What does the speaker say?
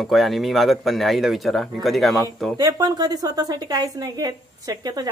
नकोय आणि मी मागत पण नाही. आईला विचारा, मी कधी काय मागतो. ते पण कधी स्वतःसाठी काहीच नाही घेत शक्यतो.